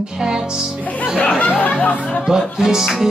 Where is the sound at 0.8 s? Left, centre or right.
Left.